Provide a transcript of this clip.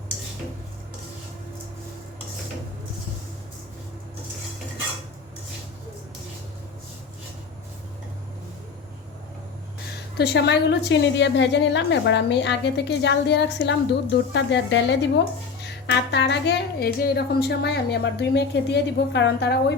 তো সেমাইগুলো চিনি দিয়ে ভেজে নিলাম। এবার আমি আগে থেকে জাল দিয়ে রাখছিলাম দুধ, দুধটা ঢেলে দিব। আর তার আগে এই যে এরকম সময় আমি আমার দুই মেয়েকে দিয়ে দিব, কারণ তারা ওই